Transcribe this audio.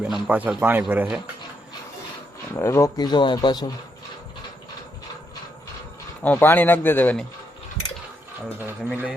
બેન આમ પાછળ પાણી ભરે છે. રોકી જો અહીં પાછળ. આમાં પાણી નાખી દે દેવાની. હાલો તો જમી લઈએ.